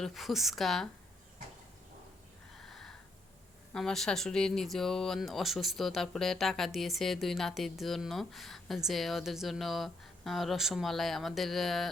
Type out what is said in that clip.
ফুচকা। আমার শাশুড়ি নিজেও অসুস্থ, তারপরে টাকা দিয়েছে দুই নাতির জন্য, যে ওদের জন্য রসমালাই। আমাদের।